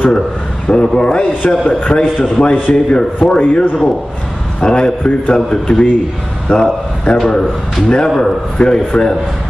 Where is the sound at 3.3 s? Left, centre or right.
Left.